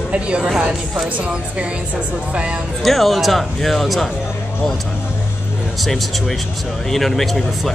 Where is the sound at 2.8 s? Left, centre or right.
Centre.